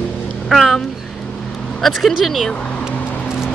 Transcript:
Let's continue.